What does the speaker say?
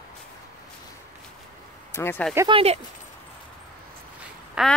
I'm going to go find it.